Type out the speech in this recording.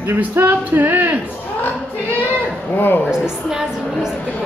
Jimmy's top 10. Top 10. Whoa. Where's the snazzy music that